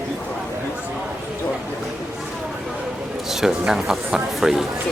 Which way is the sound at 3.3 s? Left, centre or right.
Centre.